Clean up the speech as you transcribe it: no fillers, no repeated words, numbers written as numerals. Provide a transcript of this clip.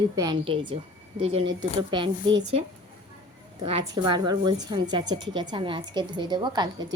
Pant, এই যে দুজনের দুটো প্যান্ট দিয়েছে। তো আজকে বারবার বলছে, আমি আচ্ছা ঠিক আছে, আমি আজকে ধুয়ে দেবো, কালকে।